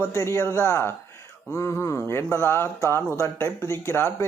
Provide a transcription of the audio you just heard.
தெரியறதா? என்பதாகத்தான் உதட்டை பிதிக்கிறார்.